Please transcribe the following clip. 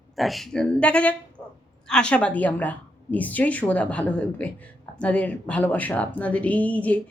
তা দেখা যাক, আশাবাদী আমরা, নিশ্চয়ই শুভদা ভালো হয়ে উঠবে। আপনাদের ভালোবাসা, আপনাদের এই যে।